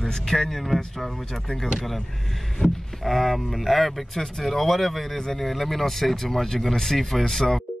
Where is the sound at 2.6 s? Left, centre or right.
Centre.